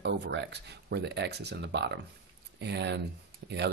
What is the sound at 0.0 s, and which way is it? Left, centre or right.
Speech, right.